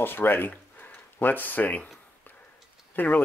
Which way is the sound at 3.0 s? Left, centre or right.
Left.